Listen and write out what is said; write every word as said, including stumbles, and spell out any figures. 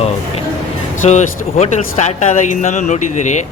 Okay, so hotel start ಆದಾಗಿಂದನೂ ನೋಡಿದ್ದೀರಿ.